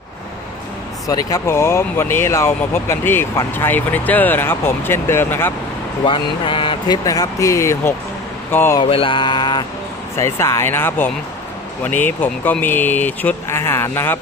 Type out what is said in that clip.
สวัสดีครับผมวันนี้เรามาพบกันที่ขวัญชัยเฟอร์นิเจอร์นะครับผมเช่นเดิมนะครับ วันอาทิตย์นะครับที่ 6 ก็เวลาสายๆนะครับผม วันนี้ผมก็มีชุดอาหารนะครับ